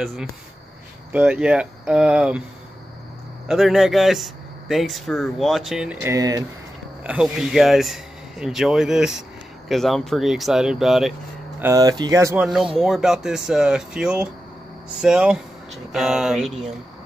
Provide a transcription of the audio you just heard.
But yeah, other than that, guys, thanks for watching, and I hope you guys enjoy this because I'm pretty excited about it. If you guys want to know more about this fuel cell, check out Radium.